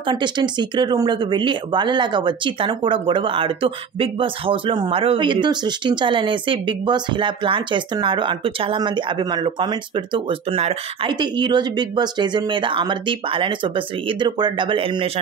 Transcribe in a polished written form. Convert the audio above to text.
Contestant secret room లోకి వెళ్ళి వాళ్ళలాగా వచ్చి తను కూడా గొడవ ఆడుతూ big boss house లో మరో యుద్ధం సృష్టించాలనేసి బిగ్ బాస్ ఇలా ప్లాన్ చేస్తున్నారు అంటూ చాలా మంది అభిమానులు కామెంట్స్ పెడుతూ వస్తున్నారు. అయితే ఈ రోజు big boss stage మీద అమర్దీప్ అలానే శుభశ్రీ ఇద్దరు కూడా డబుల్ ఎలిమినేషన్.